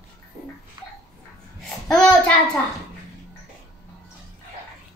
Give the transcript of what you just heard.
Ciao ciao.